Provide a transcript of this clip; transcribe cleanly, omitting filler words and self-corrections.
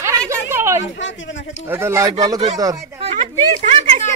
এই তো লাইভ ভালো করে ধর।